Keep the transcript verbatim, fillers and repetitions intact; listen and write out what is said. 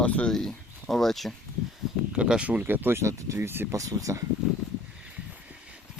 Ось і овечі какашульки, точно тут вівці пасуться.